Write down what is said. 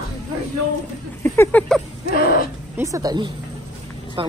Viens ça, Tani.